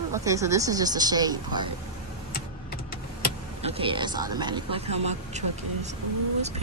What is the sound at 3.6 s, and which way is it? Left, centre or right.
Speech, centre.